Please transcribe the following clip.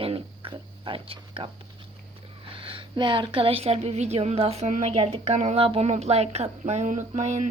Aç kap. Ve arkadaşlar, bir videonun daha sonuna geldik. Kanala abone olup like atmayı unutmayın.